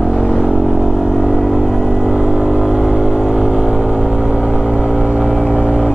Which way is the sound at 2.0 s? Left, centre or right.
Right.